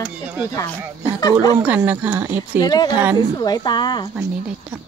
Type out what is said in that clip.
FC ถาม สาธุร่วมกันนะคะ FC ทุกท่าน สวยๆตา วันนี้ได้ตัก